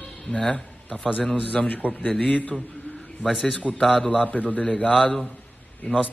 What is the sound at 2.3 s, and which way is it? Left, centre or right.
Speech, left.